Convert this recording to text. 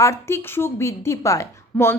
আর্থিক সুখ বৃদ্ধি পায়।